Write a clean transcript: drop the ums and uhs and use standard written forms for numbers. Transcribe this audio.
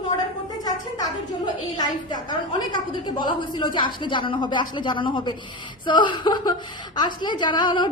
Order করতে চাচ্ছেন তাদের জন্য এই লাইভটা, কারণ অনেক আপুদেরকে বলা হয়েছিল যে আসলে জানানো হবে, আসলে জানানো হবে। সো আসলে জানানোর।